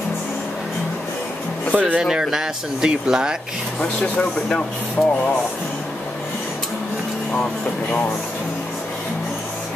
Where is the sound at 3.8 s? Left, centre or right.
Left.